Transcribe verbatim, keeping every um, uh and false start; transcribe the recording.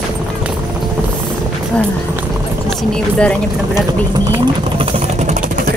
Wah, di sini udaranya benar-benar dingin.